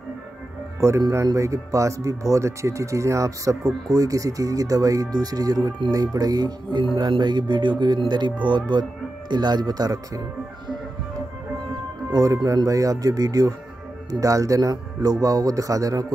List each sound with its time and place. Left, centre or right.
0.7 s speech: right
12.1 s speech: right